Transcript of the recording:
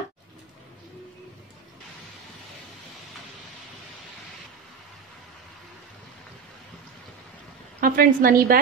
Friends, ನಾನು ಈ batch.